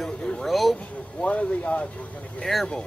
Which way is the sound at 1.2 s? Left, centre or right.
Left.